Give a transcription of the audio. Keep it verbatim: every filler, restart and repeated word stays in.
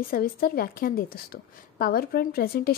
सविस्तर व्याख्यान देत असतो. Power point presentation.